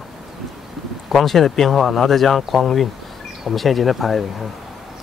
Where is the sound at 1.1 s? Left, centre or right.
Centre.